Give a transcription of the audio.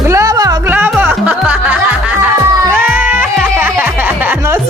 ¡Globo, globo! No.